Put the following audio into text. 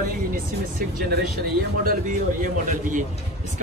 ये NEC में 6 generation है, ये मॉडल भी है और ये मॉडल भी है। इसका।